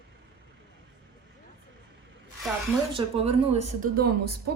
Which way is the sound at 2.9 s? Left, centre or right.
Centre.